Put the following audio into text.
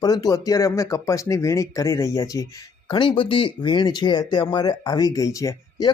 પરંતુ અત્યારે અમે કપાસની વીણી કરી રહ્યા છીએ. ઘણી બધી વીણ છે તે અમારે આવી ગઈ છે. એક.